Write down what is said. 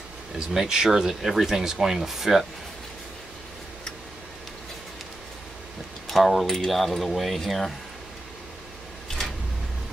Is make sure that everything's going to fit. Get the power lead out of the way here.